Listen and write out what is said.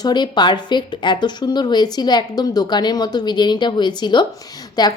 ঝরে পারফেক্ট, এত সুন্দর হয়েছিল, একদম দোকানের মতো বিরিয়ানিটা হয়েছিল। তো এখন।